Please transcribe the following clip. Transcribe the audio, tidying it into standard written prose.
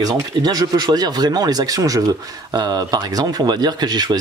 Exemple, eh bien je peux choisir vraiment les actions que je veux. Par exemple, on va dire que j'ai choisi